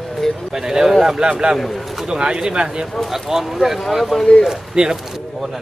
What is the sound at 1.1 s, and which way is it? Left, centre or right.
Speech, centre.